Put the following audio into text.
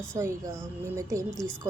So ఇక మేమైతే ఏం తీసుకో.